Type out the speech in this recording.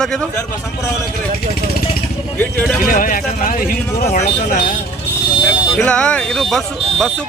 ಇದು? ಸರ್, ಬಸಂಪುರ ಹೋಗ್ಲಕ್ರಿ. ಇಲ್ಲ, ಇದು ಬಸ್ಸು.